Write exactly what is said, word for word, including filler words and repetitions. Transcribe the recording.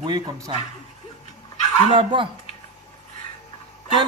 Comme ça. Il aboie. Quel